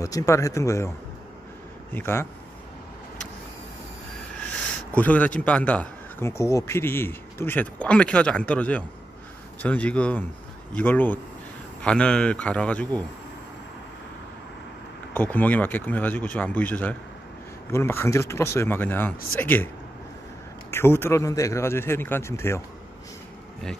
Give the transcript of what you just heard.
찐빠를 했던 거예요. 그러니까 고속에서 찐빠한다. 그러면 그거 필이 뚫으셔야 돼. 꽉 막혀가지고 안 떨어져요. 저는 지금 이걸로 바늘 갈아가지고 그 구멍에 맞게끔 해가지고 지금 안 보이죠 잘? 이걸로 막 강제로 뚫었어요. 막 그냥 세게 겨우 뚫었는데 그래가지고 세우니까 지금 돼요. 예.